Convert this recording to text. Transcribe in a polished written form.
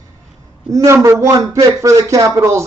Number 1 pick for the Capitals,